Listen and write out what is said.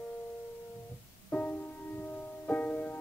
(no speech)